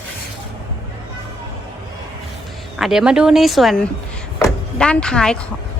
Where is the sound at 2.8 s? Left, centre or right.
Centre.